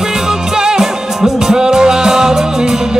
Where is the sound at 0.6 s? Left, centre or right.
Right.